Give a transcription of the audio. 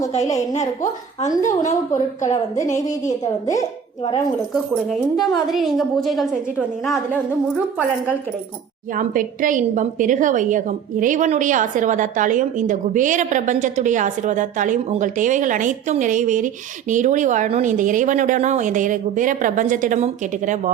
உங்கள் கையில் என்ன இருக்கோ அந்த உணவுப் பொருட்களை வந்து நெய்வேத்தியத்தை வந்து வரவங்களுக்கு கொடுங்க. இந்த மாதிரி நீங்கள் பூஜைகள் செஞ்சுட்டு வந்தீங்கன்னா அதில் வந்து முழு பலன்கள் கிடைக்கும். யாம் பெற்ற இன்பம் பெருக வையகம். இறைவனுடைய ஆசீர்வாதத்தாலையும் இந்த குபேர பிரபஞ்சத்துடைய ஆசீர்வாதத்தாலையும் உங்கள் தேவைகள் அனைத்தும் நிறைவேறி நீடூழி வாழணும்னு இந்த இறைவனுடனும் இந்த குபேர பிரபஞ்சத்திடமும் கேட்டுக்கிறேன்.